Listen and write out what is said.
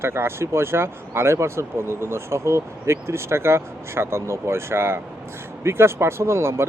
টাকা 80 পয়সা, 2.5% প্রণোদনা সহ 31 টাকা 57 পয়সা। বিকাশ পার্সোনাল নাম্বার।